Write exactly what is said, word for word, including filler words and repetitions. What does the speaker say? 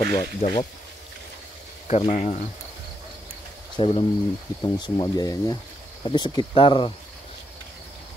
Jawab karena saya belum hitung semua biayanya, tapi sekitar.